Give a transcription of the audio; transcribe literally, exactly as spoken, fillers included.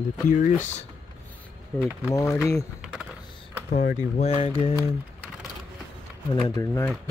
The Furious, Rick Morty, Party Wagon, another night.